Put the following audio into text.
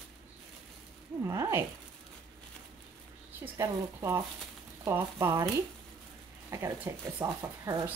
Oh my. She's got a little cloth body. I got to take this off of her.